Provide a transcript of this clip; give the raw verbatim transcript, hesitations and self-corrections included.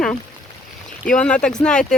І вона так, знаєте,